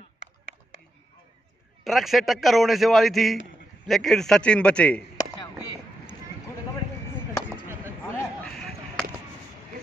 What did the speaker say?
Truck से टक्कर होने से वाली थी, लेकिन सचिन बचे।